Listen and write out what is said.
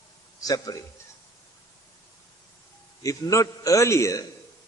Separate. If not earlier,